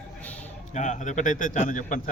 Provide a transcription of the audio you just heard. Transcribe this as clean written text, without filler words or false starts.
అదొకటైతే చాలా చెప్పండి సార్.